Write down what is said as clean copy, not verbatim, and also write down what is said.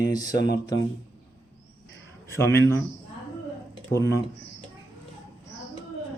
समर्थ. स्वामींना पूर्ण.